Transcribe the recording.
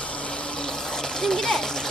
I think it is.